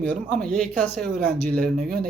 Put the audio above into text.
Ama YKS öğrencilerine yönelik.